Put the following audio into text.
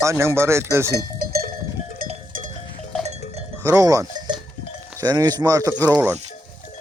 Annen bari etlesin. Kıroğlan. Senin ismi artık Kıroğlan.